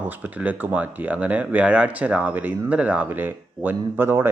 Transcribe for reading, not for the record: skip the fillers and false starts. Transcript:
ഹോസ്പിറ്റലിലേക്ക് മാറ്റി. അങ്ങനെ വ്യാഴാഴ്ച രാവിലെ, ഇന്നലെ രാവിലെ 9ഓടെ.